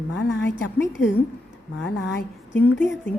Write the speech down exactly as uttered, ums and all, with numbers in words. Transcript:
ม้าลายจับไม่ถึง ม้าลายจึงเรียกสิง